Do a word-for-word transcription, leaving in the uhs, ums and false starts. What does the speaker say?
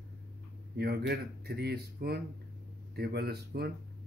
Yogurt three spoon, tablespoon.